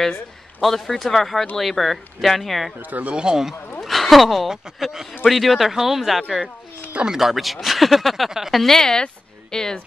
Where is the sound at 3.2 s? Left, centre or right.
Centre.